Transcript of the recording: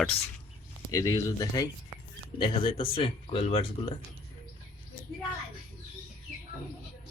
এদিকে যদি দেখাই, দেখা যাইতেছে কোয়েল বার্ডসগুলো।